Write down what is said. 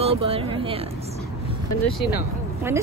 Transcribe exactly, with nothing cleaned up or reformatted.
Boba in her hands. When does she know? When does